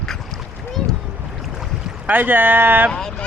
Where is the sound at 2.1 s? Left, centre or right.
Right.